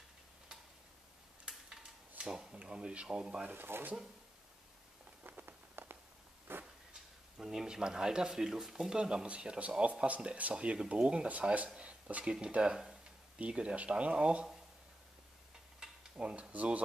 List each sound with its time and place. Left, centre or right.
1.8 s dishes: right
2.5 s speech: right
3.7 s speech: right
5.4 s rain on surface: right
6.5 s a sound: right
6.9 s speech: centre
15.8 s stir: centre
16.2 s speech: right